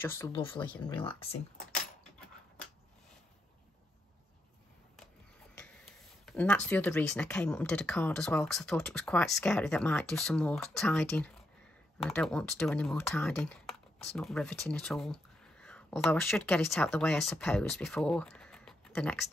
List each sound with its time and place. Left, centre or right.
0.0 s speech: centre
0.6 s speech: centre
1.0 s speech: left
5.6 s speech: centre